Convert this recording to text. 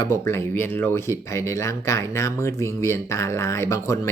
ระบบไหลเวียนโลหิตภายในร่างกายหน้ามืดวิงเวียนตาลาย บางคนไม